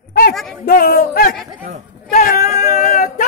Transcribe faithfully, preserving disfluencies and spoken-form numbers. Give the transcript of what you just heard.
एक दो एक।